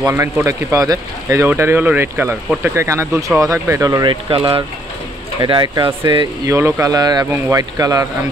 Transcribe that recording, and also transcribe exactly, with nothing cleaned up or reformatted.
Online product কি পাওয়া যায়। এই যে ওটারই হলো রেড কালার, প্রত্যেকটা কানের দুল সহ থাকবে। এটা হলো রেড কালার, এটা একটা আছে ইয়েলো কালার এবং হোয়াইট কালার। আমি।